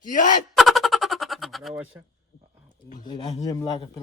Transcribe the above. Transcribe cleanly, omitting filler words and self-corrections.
મારા વાસા ઊંઘેલા એમ લાગે.